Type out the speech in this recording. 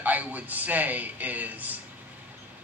I would say is.